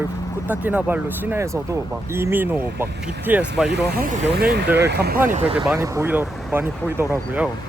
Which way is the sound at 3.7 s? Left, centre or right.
Right.